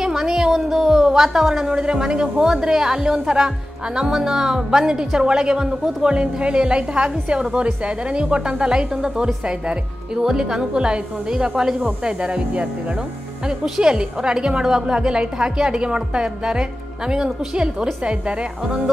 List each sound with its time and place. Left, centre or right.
0.0 s a woman's voice: centre
13.7 s a woman's voice: centre